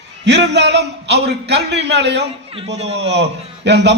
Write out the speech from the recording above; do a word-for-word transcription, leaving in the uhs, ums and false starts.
இருந்தாலும் அவர் கல்வி மேலையும் இப்போது என் தம்பி.